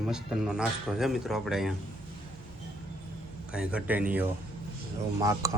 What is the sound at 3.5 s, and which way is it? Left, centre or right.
Speech, centre.